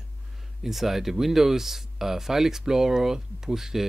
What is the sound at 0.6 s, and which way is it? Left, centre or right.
Speech, centre.